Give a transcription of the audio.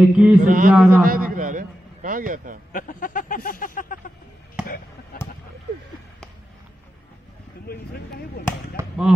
21-11। दिख रहा है, कहाँ गया था?